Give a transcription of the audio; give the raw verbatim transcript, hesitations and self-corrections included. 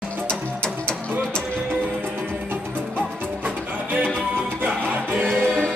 Adénúgà Adé.